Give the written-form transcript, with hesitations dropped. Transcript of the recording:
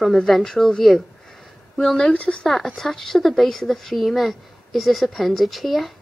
From a ventral view. We'll notice that attached to the base of the femur is this appendage here.